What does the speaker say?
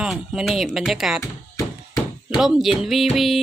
องมื้อนี้บรรยากาศ ลมเย็นวีวี